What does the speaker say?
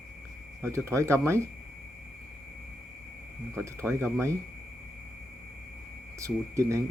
เราจะถอยกลับไหม ก็จะถอยกลับไหม สูดกลิ่นแห่ง